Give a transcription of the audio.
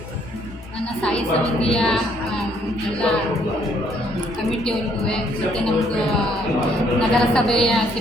ನನ್ನ ಸಾಯಿ ಸಮಿತಿಯ ಎಲ್ಲ ಕಮಿಟಿಯವ್ರಿಗೂ ಮತ್ತು ನಮ್ಮದು ನಗರಸಭೆಯ.